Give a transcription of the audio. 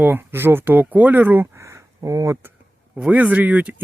Жовтого кольору. От, визріють.